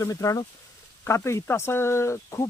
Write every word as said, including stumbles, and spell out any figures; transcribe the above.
मित्रांनो, का तर इथं असं खूप.